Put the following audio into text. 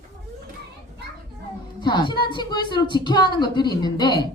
자, 친한 친구일수록 지켜야 하는 것들이 있는데.